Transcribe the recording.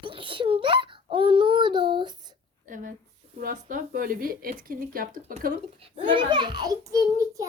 Şimdi onu dost. Evet. Uras'ta böyle bir etkinlik yaptık. Bakalım sıra bende. Böyle bir etkinlik.